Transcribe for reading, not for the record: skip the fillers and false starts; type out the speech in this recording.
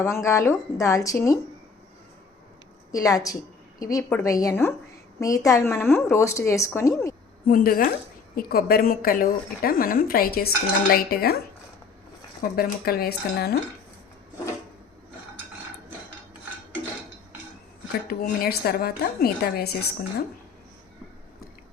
లవంగాలు, దాల్చిని, ఇలాచి ఇవి ఇప్పుడు వెయ్యను. మిగతావి మనము రోస్ట్ చేసుకొని ముందుగా ఈ కొబ్బరి ముక్కలు ఇట మనం ఫ్రై చేసుకుందాం. లైట్గా కొబ్బరి ముక్కలు వేస్తున్నాను. ఒక 2 మినిట్స్ తర్వాత మిగతా వేసేసుకుందాం.